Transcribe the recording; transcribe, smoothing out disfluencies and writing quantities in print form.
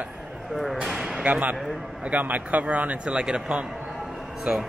I got my cover on until I get a pump. So.